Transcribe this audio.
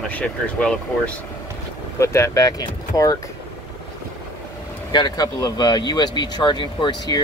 The shifter as well, of course. Put that back in park. Got a couple of USB charging ports here.